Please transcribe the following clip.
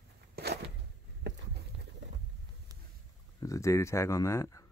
There's a data tag on that.